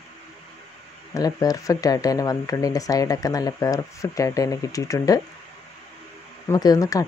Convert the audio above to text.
നല്ല പെർഫെക്റ്റ് ആയിട്ട് തന്നെ വന്നിട്ടുണ്ട്. ഇതിന്റെ സൈഡൊക്കെ നല്ല പെർഫെക്റ്റ് ആയിട്ട് തന്നെ കിട്ടിയിട്ടുണ്ട്. നമുക്കിതൊന്ന് കട്ട്